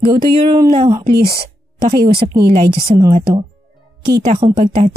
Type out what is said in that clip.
Go to your room now, please. Pakiusap ni Elijah sa mga to. Kita kong pagtata.